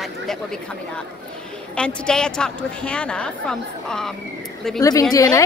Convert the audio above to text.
That will be coming up. And today I talked with Hannah from Living DNA.